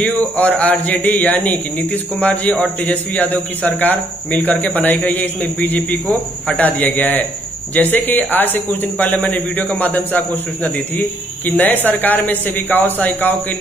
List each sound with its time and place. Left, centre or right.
0.0 s a man's voice: left